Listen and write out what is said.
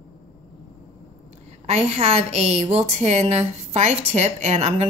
I have a Wilton 5 tip, and I'm going